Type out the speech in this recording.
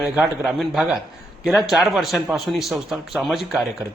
मेळघाट ग्रामीण भागात गेल्या 4 वर्षांपासून ही संस्था सामाजिक कार्य करते.